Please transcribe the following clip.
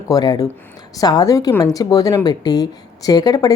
కోరాడు. సాధువుకి మంచి భోజనం పెట్టి చీకటి పడి.